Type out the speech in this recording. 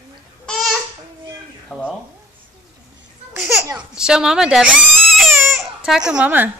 Hello? No. Show Mama, Devin. Talk to Mama.